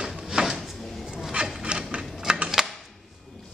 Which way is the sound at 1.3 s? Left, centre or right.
Right.